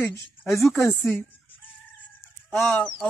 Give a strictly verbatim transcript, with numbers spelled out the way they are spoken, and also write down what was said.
As you can see, uh,